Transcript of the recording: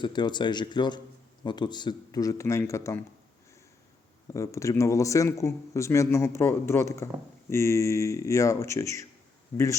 Оцей жикльор. Отут дуже тоненька там. Потрібно волосинку з мідного дротика, і я очищу. Більш